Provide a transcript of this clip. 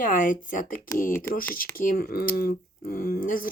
Такий трошечки.